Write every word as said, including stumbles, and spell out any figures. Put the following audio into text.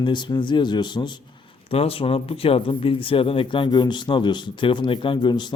İsminizi yazıyorsunuz. Daha sonra bu kağıdın bilgisayardan ekran görüntüsünü alıyorsunuz. Telefonun ekran görüntüsünü.